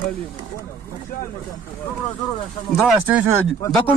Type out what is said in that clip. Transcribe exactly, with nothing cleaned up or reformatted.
Галимый, понял? Начальником. Доброго здоров'я, шановні. Здрасте, документы.